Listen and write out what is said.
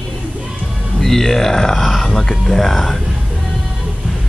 Yeah, look at that.